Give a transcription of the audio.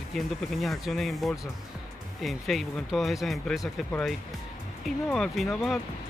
Invirtiendo pequeñas acciones en bolsa, en Facebook, en todas esas empresas que hay por ahí. Y no, al final vas a,